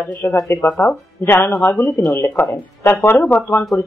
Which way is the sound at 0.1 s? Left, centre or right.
Left.